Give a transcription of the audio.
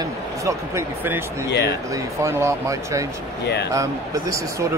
It's not completely finished. The final art might change. Yeah. But this is sort of.